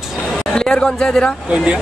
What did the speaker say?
Player कौन सा है तेरा? इंडिया।